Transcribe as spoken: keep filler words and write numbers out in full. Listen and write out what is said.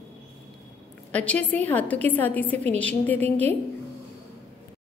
अच्छे से हाथों के साथ इसे फिनिशिंग दे देंगे।